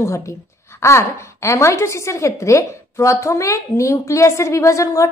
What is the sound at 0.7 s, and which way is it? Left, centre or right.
A woman's voice, left.